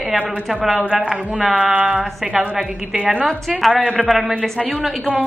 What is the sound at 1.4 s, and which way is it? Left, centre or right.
Speech, centre.